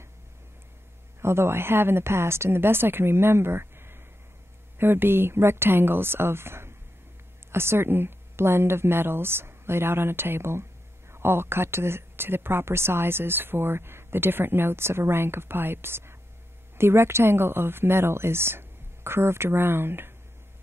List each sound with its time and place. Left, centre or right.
1.2 s speech: right